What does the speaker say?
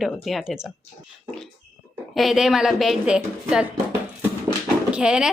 ठेवते हा त्याचा. हे दे मला बॅट दे, चल घे ना.